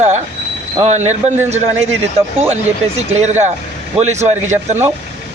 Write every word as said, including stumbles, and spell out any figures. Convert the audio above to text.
ఆ, నిర్బంధించడం అనేది ఇది తప్పు అని చెప్పేసి క్లియర్గా పోలీసు వారికి చెప్తున్నాం.